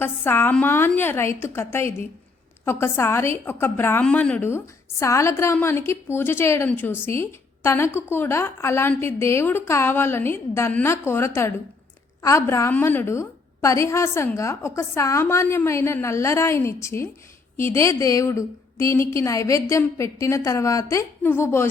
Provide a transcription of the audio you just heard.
ఒక సామాన్య రైతు కథ ఇది. ఒకసారి ఒక బ్రాహ్మణుడు సాలగ్రామానికి పూజ చేయడం చూసి తనకు కూడా అలాంటి దేవుడు కావాలని దన్నా కోరతాడు. ఆ బ్రాహ్మణుడు పరిహాసంగా ఒక సామాన్యమైన నల్లరాయినిచ్చి, ఇదే దేవుడు, దీనికి నైవేద్యం పెట్టిన తర్వాతే నువ్వు భోజనం.